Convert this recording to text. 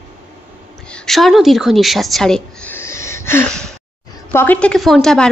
স্বর্ণ দীর্ঘ নিঃশ্বাস ছাড়ে। পকেট থেকে ফোনটা বার।